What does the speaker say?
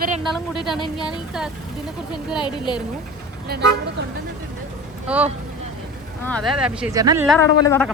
ഇവർ രണ്ടാളും കൂടിയിട്ടാണ്. ഞാൻ ഈ ഇതിനെ കുറിച്ച് എനിക്കൊരു ഐഡിയ ഇല്ലായിരുന്നു. രണ്ടാളും കൂടെ കൊണ്ടുവന്നിട്ടുണ്ട്. ഓ ആ, അതെ അതെ, അഭിഷേക് ചേട്ടൻ എല്ലാവരും പോലെ നടക്കണം.